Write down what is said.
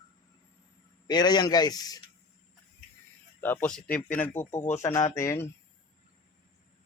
Pera yan, guys. Tapos ito yung pinagpupukusan natin.